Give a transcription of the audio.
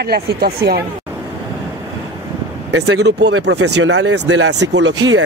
La situación. Este grupo de profesionales de la psicología.